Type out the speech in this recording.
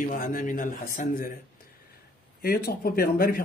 وانا من الحسن زیرے۔ یہ ژوخپو پیغمبر۔